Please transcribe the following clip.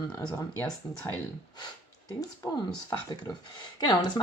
Also am ersten Teil. Dingsbums, Fachbegriff. Genau, und das